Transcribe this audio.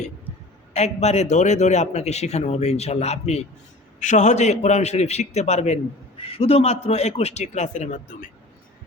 একবারে ধরে ধরে আপনাকে শেখানো হবে ইনশাল্লাহ। আপনি সহজেই কোরআন শরীফ শিখতে পারবেন শুধুমাত্র 21টি ক্লাসের মাধ্যমে।